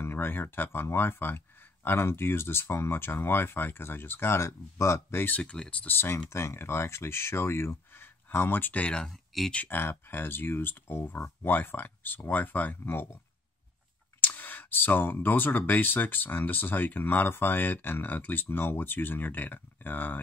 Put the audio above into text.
And right here, tap on Wi-Fi. I don't use this phone much on Wi-Fi because I just got it, but basically it's the same thing. It'll actually show you how much data each app has used over Wi-Fi. So Wi-Fi mobile. So those are the basics, and this is how you can modify it and at least know what's using your data.